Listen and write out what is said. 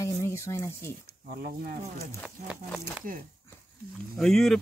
ᱱᱩᱭ ᱜᱮ ᱥᱚᱭ ᱱᱟᱥᱤ᱾ ᱟᱭᱩᱨ᱾